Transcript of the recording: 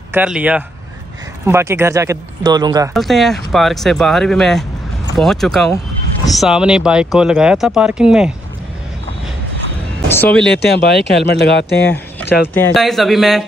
कर लिया, बाकी घर जाके धो लूँगा। चलते हैं पार्क से बाहर भी मैं पहुँच चुका हूँ। सामने बाइक को लगाया था पार्किंग में, सो भी लेते हैं बाइक, हेलमेट लगाते हैं, चलते हैं। गाइस अभी मैं